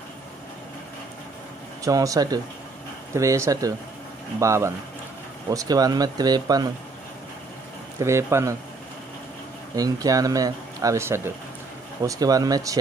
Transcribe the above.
64 63 52। उसके बाद में 53 53 91 68। उसके बाद में।